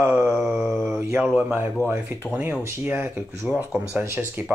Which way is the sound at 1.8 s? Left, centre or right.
Left.